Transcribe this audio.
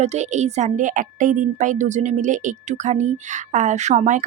তো এই সানডে একটাই দিন পাই দুজনে মিলে একটুখানি সময়।